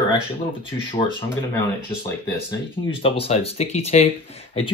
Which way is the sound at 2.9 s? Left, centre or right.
Left.